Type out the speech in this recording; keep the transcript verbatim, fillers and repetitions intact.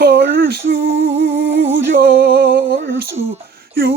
절수 절수.